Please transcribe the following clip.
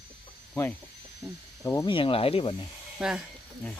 ห้วยก็บ่มีหยังหลายเดิบัดนี้ มา นะ